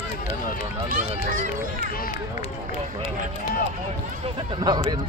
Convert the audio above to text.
Cristiano Ronaldo se le dio el gol, viejo, cuando juega allá. No,